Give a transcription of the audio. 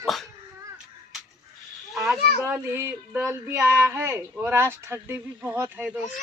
आज दल भी आया है और आज ठंडी भी बहुत है दोस्तों।